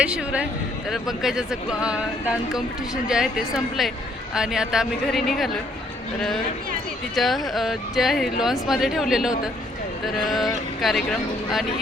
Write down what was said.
शिवराय. तर पंकजाचं dance competition जे आहे ते संपलं आहे आणि आता आम्ही घरी निघालो. तर तिच्या जे आहे लॉन्समध्ये ठेवलेलं होतं तर कार्यक्रम आणि.